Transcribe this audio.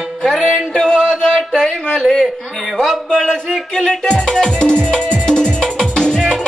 Current ಹೋದ ಟೈಮಲ್ಲಿ ನೀವೊಬ್ಬಳ ಸಿಕ್ಕಿಲಿ.